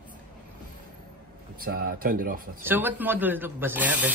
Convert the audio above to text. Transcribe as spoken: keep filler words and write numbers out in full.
It's uh, turned it off. That's all. So what model is the bus?